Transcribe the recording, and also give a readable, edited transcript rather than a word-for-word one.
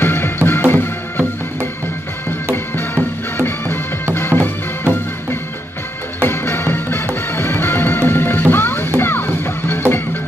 (no speech)